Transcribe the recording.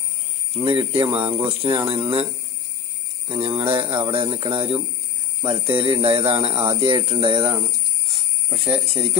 ഇന്ന് കിട്ടിയ മാങ്കോസ്റ്റിനാണ്. ഇന്ന് ഞങ്ങളുടെ അവിടെ നിൽക്കണ ഒരു മരത്തേൽ ഉണ്ടായതാണ്, ആദ്യമായിട്ടുണ്ടായതാണ്. പക്ഷെ ശരിക്കും.